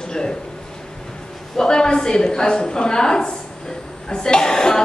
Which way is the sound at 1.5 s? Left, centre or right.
Centre.